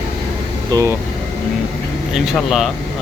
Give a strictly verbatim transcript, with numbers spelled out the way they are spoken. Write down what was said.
তো ইনশাল্লাহ।